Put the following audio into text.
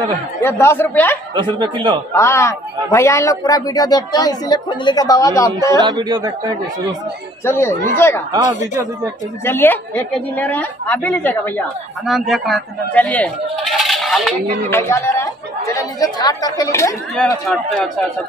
ये 10 रुपया। 10 रुपये किलो। हाँ भैया, इन लोग पूरा वीडियो देखते हैं, इसीलिए खुजली का दवा जानते हैं। पूरा वीडियो देखते हैं कि शुरू से। चलिए लीजिएगा। हाँ दीजिए दीजिए, 1 केजी। चलिए 1 केजी ले रहे हैं, आप भी लीजिएगा भैया। हाँ देख रहे हैं। चलिए खाली 1 केजी भैया ले रहे हैं। चलिए लीजिए, छाट करके लीजिए। छाटते हैं, अच्छा अच्छा।